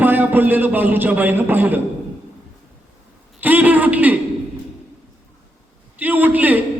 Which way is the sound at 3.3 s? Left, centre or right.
Right.